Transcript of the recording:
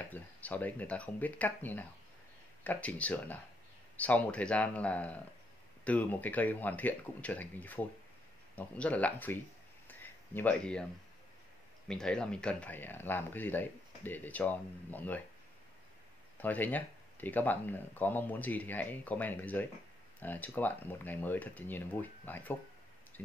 Rồi sau đấy người ta không biết cắt như nào, cắt chỉnh sửa nào. Sau một thời gian là từ một cái cây hoàn thiện cũng trở thành cái phôi, nó cũng rất là lãng phí. Như vậy thì mình thấy là mình cần phải làm một cái gì đấy để cho mọi người. Thôi thế nhé. Thì các bạn có mong muốn gì thì hãy comment ở bên dưới. Chúc các bạn một ngày mới thật nhiều niềm vui và hạnh phúc.